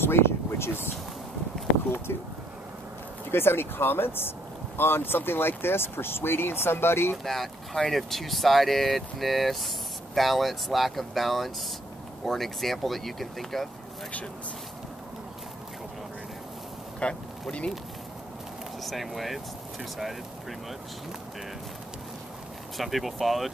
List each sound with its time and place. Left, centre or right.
0.0 s speech: left
3.3 s speech: left
7.2 s speech: centre
17.0 s speech: centre
18.8 s speech: centre
22.8 s speech: centre